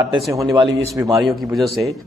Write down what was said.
काटने से होने वाली इस बीमारियों की वजह से।